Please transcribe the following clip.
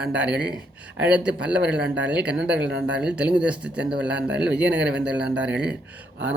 ஆண்டார்கள். அடுத்து பல்லவர்கள் ஆண்டார்கள், கன்னடர்கள் ஆண்டார்கள், தெலுங்கு தேசத்தை சேர்ந்தவர்கள் ஆண்டார்கள், விஜயநகர வேந்தர்கள் ஆண்டார்கள்.